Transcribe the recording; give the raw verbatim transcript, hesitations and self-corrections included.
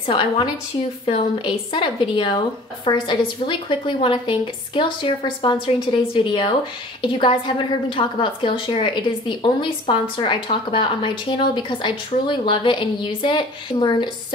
So I wanted to film a setup video. First, I just really quickly want to thank Skillshare for sponsoring today's video. If you guys haven't heard me talk about Skillshare, it is the only sponsor I talk about on my channel because I truly love it and use it. You can learn so